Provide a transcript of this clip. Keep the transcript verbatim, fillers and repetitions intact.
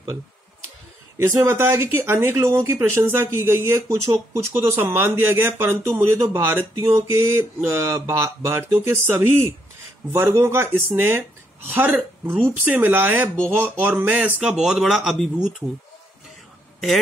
इसमें बताया गया कि अनेक लोगों की प्रशंसा की गई है, कुछ कुछ को तो सम्मान दिया गया है, परंतु मुझे तो भारतीयों के भा, भारतीयों के सभी वर्गों का स्नेह हर रूप से मिला है बहुत, और मैं इसका बहुत बड़ा अभिभूत हूं।